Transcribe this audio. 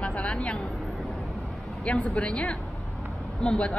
Permasalahan yang sebenarnya membuat.